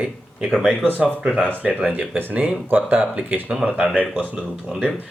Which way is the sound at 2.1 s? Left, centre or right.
Right.